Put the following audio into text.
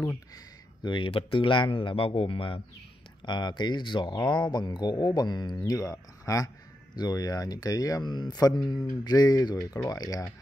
Luôn. Rồi vật tư lan là bao gồm cái giỏ bằng gỗ, bằng nhựa ha, rồi những cái phân rê, rồi các loại.